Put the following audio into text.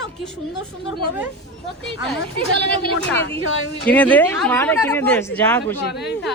কি সুন্দর সুন্দর ভাবে। কিনে দে মারে, কিনে দে যা খুশি।